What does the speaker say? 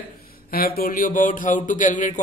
I have told you about how to calculate.